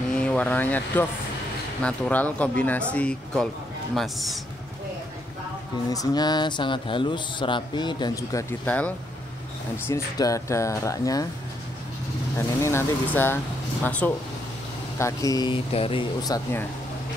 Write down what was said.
Ini warnanya doff natural kombinasi gold emas. Finishingnya sangat halus, rapi dan juga detail. Dan di sini sudah ada raknya. Dan ini nanti bisa masuk kaki dari ustadznya.